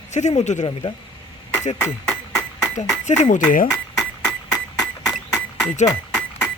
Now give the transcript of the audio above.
세팅 모드 들어갑니다. 세팅. 일단 세팅 모드예요. 있죠?